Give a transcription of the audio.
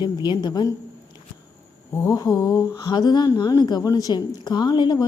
வியந்தவன், ஓஹோ, அதுதான் நானும் கவனிச்சேன். காலையில்.